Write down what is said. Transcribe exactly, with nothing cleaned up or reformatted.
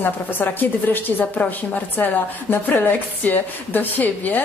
Profesora, kiedy wreszcie zaprosi Marcela na prelekcję do siebie.